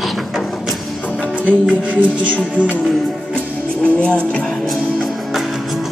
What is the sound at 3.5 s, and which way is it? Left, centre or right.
Music, centre.